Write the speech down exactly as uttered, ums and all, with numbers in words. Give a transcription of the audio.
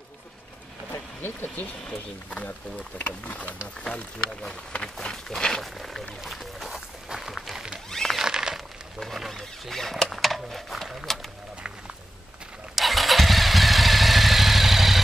A tak dneska tiež akože nejako to tak a na starý čurák, že tri trička, to taký chodí, že to je to tri trička. A doma mám od šeďaka, a to Araburgy, takže.